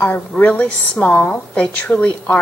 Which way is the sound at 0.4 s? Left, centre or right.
Left.